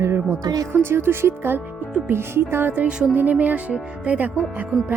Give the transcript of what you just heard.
মতো। আর এখন যেহেতু শীতকাল, একটু বেশি তাড়াতাড়ি সন্ধে নেমে আসে, তাই দেখো এখন প্রায়